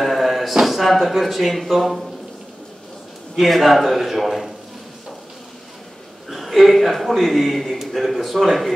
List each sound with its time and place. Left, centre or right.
0.0 s a sound: centre
1.7 s speech: centre
3.3 s speech: centre
6.2 s a man's voice: centre